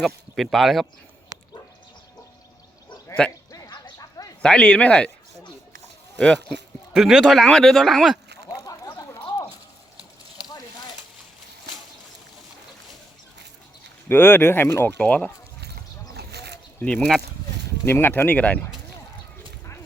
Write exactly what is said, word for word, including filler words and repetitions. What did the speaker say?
ครับเป็นปลาเลยครับ สาย สายลีดไหมใส่ เออ เดินถอยหลังมาเดินถอยหลังมา เดี๋ยวเออเดี๋ยวให้มันออกต่อซะ นี่มันงัด นี่มันงัดแถวนี้ก็ได้นี่